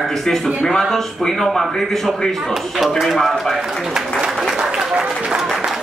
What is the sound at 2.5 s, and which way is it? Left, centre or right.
Speech, centre.